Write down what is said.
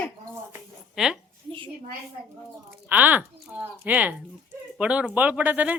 હે? આ હે ભણવાનું બળ પડે તને?